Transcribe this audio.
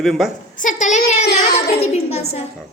ಪ್ರತಿಬಿಂಬ? ಸರ್, ತಲೆ ಕೆಳಗಾದ ಪ್ರತಿಬಿಂಬ ಸರ್.